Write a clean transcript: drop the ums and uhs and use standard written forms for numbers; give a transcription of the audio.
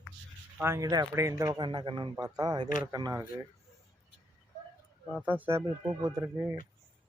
வாங்கிட்டு அப்படியே இந்த பக்கம் என்ன கன்றுன்னு பார்த்தா இது ஒரு கன்றா இருக்குது. பார்த்தா சேபி பூ பூத்துருக்கு.